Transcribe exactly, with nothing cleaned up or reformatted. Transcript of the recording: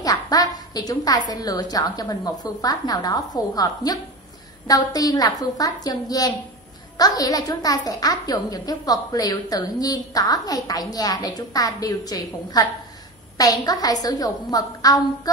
Gặp á, thì chúng ta sẽ lựa chọn cho mình một phương pháp nào đó phù hợp nhất. Đầu tiên là phương pháp dân gian, có nghĩa là chúng ta sẽ áp dụng những cái vật liệu tự nhiên có ngay tại nhà để chúng ta điều trị mụn thịt. Bạn có thể sử dụng mật ong.